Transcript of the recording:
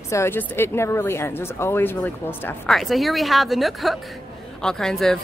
So it never really ends. There's always really cool stuff. All right, so here we have the Nook Hook, all kinds of